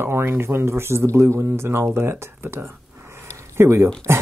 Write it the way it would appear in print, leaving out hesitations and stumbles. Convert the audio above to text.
Orange ones versus the blue ones and all that. But here we go.